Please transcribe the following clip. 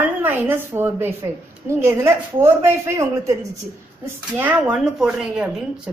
1 minus 4 by 5. நீங்கள் இதில் 4 by 5 உங்களுக்கு தெரிஞ்சிச்சு. மிஸ் ஏன் 1 போடுறீங்க அப்படின்னு சொல்லி.